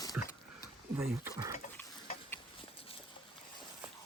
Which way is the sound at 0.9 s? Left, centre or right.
Centre.